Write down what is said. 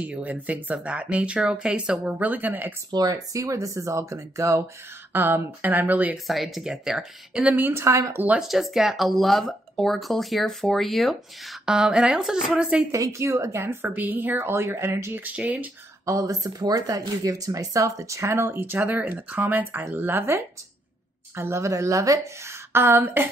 You and things of that nature. Okay, so we're really going to explore it, see where this is all going to go. And I'm really excited to get there. In the meantime, let's just get a love oracle here for you. And I also just want to say thank you again for being here, all your energy exchange, all the support that you give to myself, the channel, each other in the comments. I love it. I love it. I love it.